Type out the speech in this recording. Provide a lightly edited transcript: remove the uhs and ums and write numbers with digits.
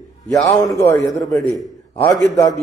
ಯಾವನಿಗೂ ಹೆದರಬೇಡಿ. ಆಗಿದ್ದಾಗ್ಲಿ.